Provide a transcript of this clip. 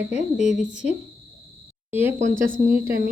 দিয়ে দিচ্ছি। দিয়ে 50 মিনিট আমি।